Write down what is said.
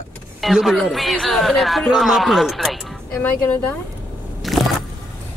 You'll be ready. Put it on my plate. Am I gonna die?